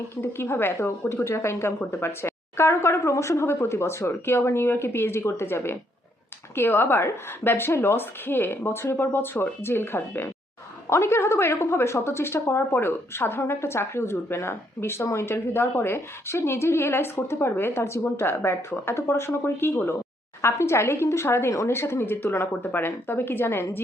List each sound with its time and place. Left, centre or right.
0.2 s a woman's voice: left